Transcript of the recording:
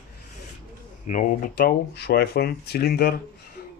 Ново бутало, шлайфан цилиндър.